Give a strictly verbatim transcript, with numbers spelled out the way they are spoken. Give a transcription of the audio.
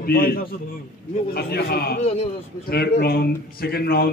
B. Third round, second round.